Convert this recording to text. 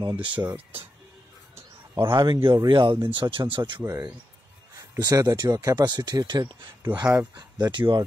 on this earth, or having your realm in such and such way, to say that you are capacitated to have, that you are